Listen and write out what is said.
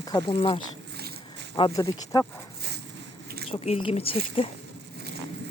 Kadınlar adlı bir kitap. Çok ilgimi çekti.